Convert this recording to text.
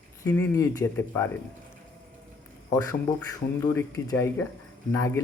কিনে নিয়ে যেতে পারেন। অসম্ভব সুন্দর একটি জায়গা না গেলে।